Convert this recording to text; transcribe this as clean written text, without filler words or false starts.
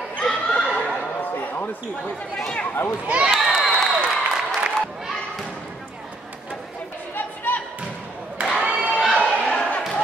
I want to see. Wait, I was there.